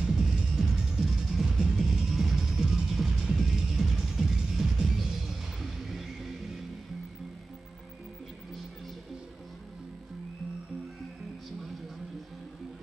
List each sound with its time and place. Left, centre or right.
0.0 s music: centre